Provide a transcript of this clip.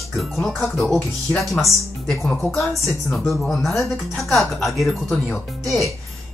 この角度を大きく開きます。で、この股関節の部分をなるべく高く上げることによって、